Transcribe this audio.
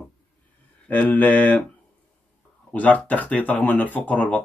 وزارة التخطيط رغم أن الفقر والبطالة.